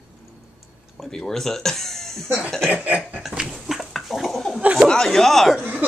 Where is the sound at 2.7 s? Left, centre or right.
Right.